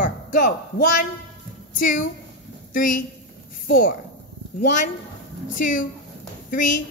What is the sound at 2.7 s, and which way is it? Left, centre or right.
Speech, left.